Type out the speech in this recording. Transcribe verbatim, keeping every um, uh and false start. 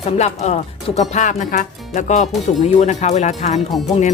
สำหรับเอ่อสุขภาพนะคะ แล้วก็ผู้สูงอายุนะคะ เวลาทานของพวกนี้